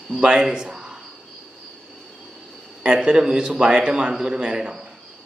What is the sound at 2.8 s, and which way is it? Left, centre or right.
A man's voice, centre.